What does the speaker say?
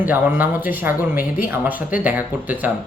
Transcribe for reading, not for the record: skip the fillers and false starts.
যে আমার নাম হচ্ছে সাগর মেহেদী, আমার সাথে দেখা করতে চান।